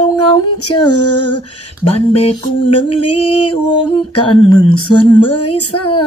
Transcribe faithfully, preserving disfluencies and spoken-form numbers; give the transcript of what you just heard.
Ngóng chờ, bạn bè cùng nâng ly uống cạn mừng xuân mới sang.